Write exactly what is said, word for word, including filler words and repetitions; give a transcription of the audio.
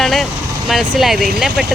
ആണ് മനസ്സിലായത്. എന്നെ പെട്ടെന്ന്.